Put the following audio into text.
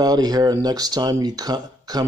Out of here, and next time you come.